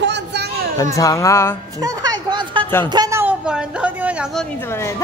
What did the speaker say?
夸张了，很长啊，这太夸张。这样看到我本人之后，一定会想说你怎么了？